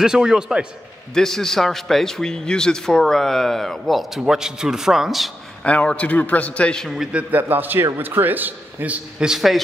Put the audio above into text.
Is this all your space? This is our space. We use it for, well, to watch the Tour de France or to do a presentation. We did that last year with Chris. His face.